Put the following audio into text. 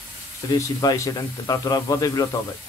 42,7 temperatura wody wylotowej.